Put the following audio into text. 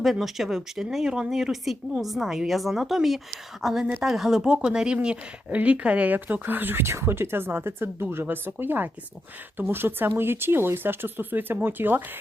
Глибинно ще вивчити нейрон, нейросіть, ну, знаю я з анатомії, але не так глибоко на рівні лікаря, як то кажуть, хочеться знати, це дуже високоякісно, тому що це моє тіло, і все, що стосується мого тіла.